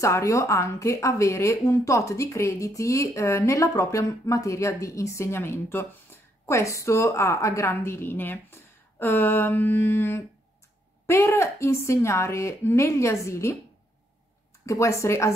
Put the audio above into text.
Necessario anche avere un tot di crediti nella propria materia di insegnamento. Questo a grandi linee. Per insegnare negli asili, che può essere